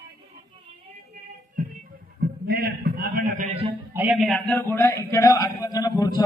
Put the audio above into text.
Madam ఆపండి ఒక నిమిషం. అయ్యా, మీరు అందరూ కూడా ఇక్కడ అటుపక్కన కూర్చో.